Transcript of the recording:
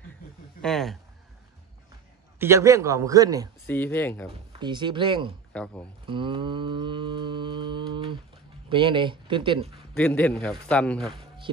เออ ตีจักเพลงก่อนเมื่อคืนนี่ สี่เพลงครับ ตีสี่เพลง ครับผม เป็นยังไง ตื่นเต้น ตื่นเต้นครับ สั่นครับ